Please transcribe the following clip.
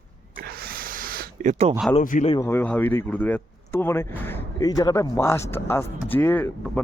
এত ভালো ফিল হবে ভাবি নাই কোনোদিন। এত মানে এই জায়গাটা মাস্ট যে।